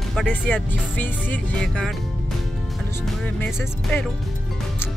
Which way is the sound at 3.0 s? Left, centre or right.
Centre.